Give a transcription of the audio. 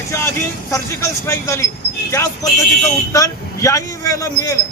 याच्या आधी surgical strike झाली, त्याच पद्धतीचं उत्तर याही वेळेला मिळेल.